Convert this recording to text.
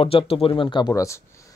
পর্যাপ্ত পরিমাণ কাপড় আছে।